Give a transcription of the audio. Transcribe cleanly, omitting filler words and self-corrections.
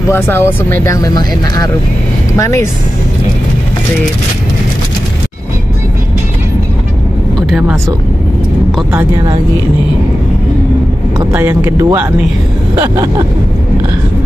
Buah sawo Sumedang memang enak, harum, manis. Sip. Udah masuk kotanya lagi nih. Kota yang kedua nih.